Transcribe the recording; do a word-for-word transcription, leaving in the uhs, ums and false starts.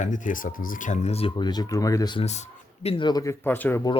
Kendi tesisatınızı kendiniz yapabilecek duruma gelirsiniz. bin liralık ek parça ve boru.